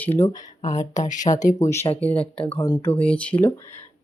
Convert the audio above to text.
আর তার সাথে পুঁইশাকের একটা ঘন্ট হয়েছিল।